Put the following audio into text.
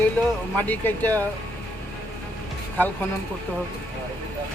হইলো মাটি কেটে খাল খনন করতে হবে।